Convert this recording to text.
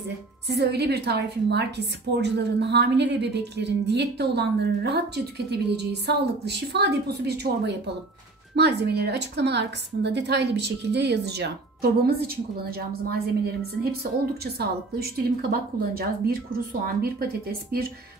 Size öyle bir tarifim var ki sporcuların, hamile ve bebeklerin, diyette olanların rahatça tüketebileceği sağlıklı şifa deposu bir çorba yapalım. Malzemeleri açıklamalar kısmında detaylı bir şekilde yazacağım. Çorbamız için kullanacağımız malzemelerimizin hepsi oldukça sağlıklı. 3 dilim kabak kullanacağız. 1 kuru soğan, 1 patates, 1